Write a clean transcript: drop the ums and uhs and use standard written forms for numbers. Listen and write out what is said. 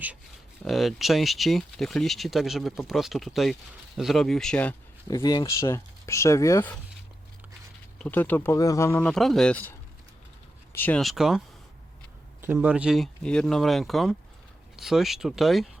Części tych liści, tak żeby po prostu tutaj zrobił się większy przewiew. Tutaj to powiem Wam, no naprawdę jest ciężko, tym bardziej jedną ręką. Coś tutaj